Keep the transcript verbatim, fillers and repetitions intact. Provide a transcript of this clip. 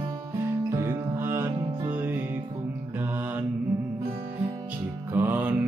Tiếng hát với khung đàn chỉ còn.